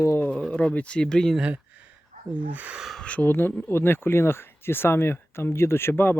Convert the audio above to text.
Робить ці брідінги, що в одних колінах ті самі там дідо чи баба.